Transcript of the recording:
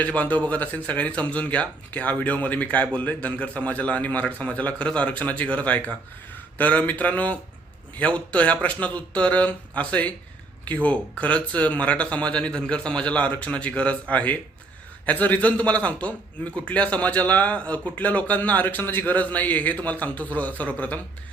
बांधव बघत असेल, सगळ्यांनी समजून घ्या की ह्या व्हिडिओमध्ये मी काय बोललोय. धनगर समाजाला आणि मराठा समाजाला खरंच आरक्षणाची गरज आहे का? तर मित्रांनो, ह्या प्रश्नाचं उत्तर असं आहे की हो, खरंच मराठा समाज आणि धनगर समाजाला आरक्षणाची गरज आहे. ह्याचं रिझन तुम्हाला सांगतो मी. कुठल्या समाजाला, कुठल्या लोकांना आरक्षणाची गरज नाही आहे हे तुम्हाला सांगतो सर्वप्रथम.